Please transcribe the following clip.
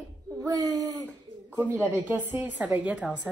Ouais. Comme il avait cassé sa baguette, alors ça.